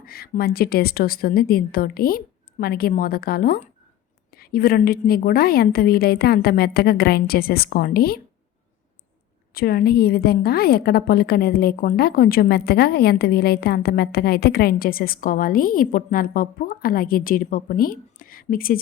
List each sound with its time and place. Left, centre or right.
0.0 s a woman's voice: left
9.6 s a woman's voice: left